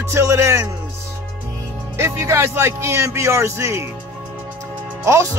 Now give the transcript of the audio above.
Till it ends. If you guys like EMBRZ. Also,